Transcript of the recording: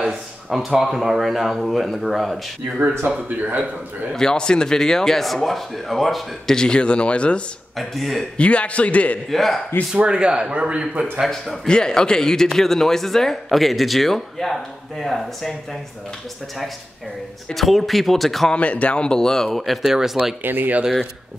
Guys, I'm talking about right now, we went in the garage. You heard something through your headphones, right? Have you all seen the video? Yes. Yeah, I watched it. Did you hear the noises? I did. You actually did? Yeah. You swear to God. Wherever you put text up. Yeah, okay, you did hear the noises there? Okay, did you? Yeah, the same things though, just the text areas. I told people to comment down below if there was like any other